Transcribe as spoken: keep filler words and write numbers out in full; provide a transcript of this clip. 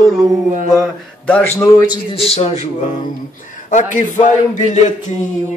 Lua das noites de São João, aqui vai um bilhetinho.